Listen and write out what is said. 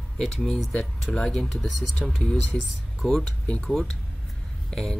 It means that to log into the system to use his code, pin code, and.